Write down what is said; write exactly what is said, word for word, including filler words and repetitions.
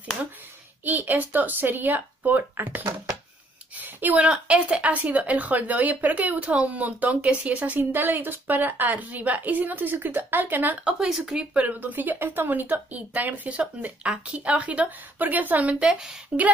Y esto sería por aquí. Y bueno, este ha sido el haul de hoy. Espero que os haya gustado un montón, que si es así, dale deditos para arriba. Y si no estáis suscritos al canal, os podéis suscribir por el botoncillo es tan bonito y tan gracioso de aquí abajito, porque es totalmente gratis.